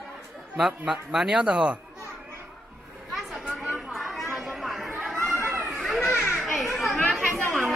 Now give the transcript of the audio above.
蛮亮的哈。大小刚刚好，穿都买了。哎，妈开心玩。